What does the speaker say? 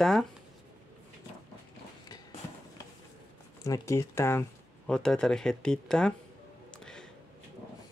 Aquí está otra tarjetita.